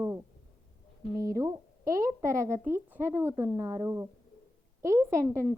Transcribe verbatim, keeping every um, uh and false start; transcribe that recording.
మీరు ఏ తరగతి చదువుతున్నారు? ఈ సెంటెన్స్.